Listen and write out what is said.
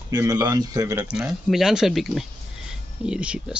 ये मिलान फैब्रिक में। मिलान फैब्रिक में, ये देखिए।